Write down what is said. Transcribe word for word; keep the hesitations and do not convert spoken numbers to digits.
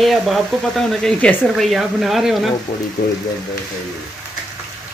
ये अब आपको पता होना चाहिए कैसर भाई, आप बना रहे हो ना। वो बड़ी तेज।